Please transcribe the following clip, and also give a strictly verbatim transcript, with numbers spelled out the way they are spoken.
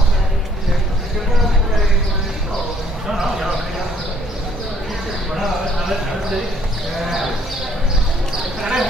No, no, ya lo sé. Bueno, a ver, a ver, a ver qué dice. Espérate.